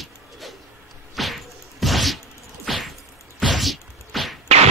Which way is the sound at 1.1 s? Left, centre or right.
Centre.